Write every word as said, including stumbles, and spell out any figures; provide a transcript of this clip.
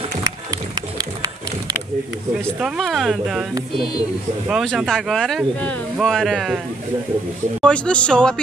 Gostou, Amanda? Sim. Vamos jantar agora? Vamos. Bora! Depois do show, a